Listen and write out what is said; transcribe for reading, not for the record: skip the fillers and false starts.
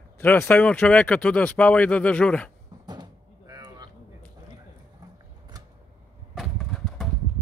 Treba stavimo čoveka tu da spava i da dežura.